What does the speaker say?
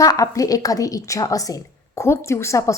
आपली एखादी इच्छा असेल, खूप दिवसापासून.